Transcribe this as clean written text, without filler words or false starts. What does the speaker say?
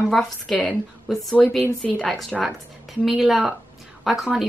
Rough skin with soybean seed extract, camellia, I can't